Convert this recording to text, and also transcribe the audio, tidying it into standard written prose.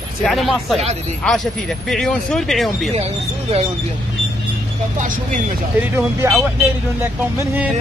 يعني ما الصيد. عاشت إيدك، بعيون سود بعيون بيض. بعيون سود بعيون بيض. 13 وبيهن مجال. يريدوهم بيعه وحده، يريدون يلقون منهن.